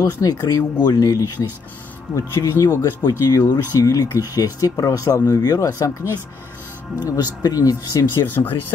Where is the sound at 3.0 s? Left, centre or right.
Left.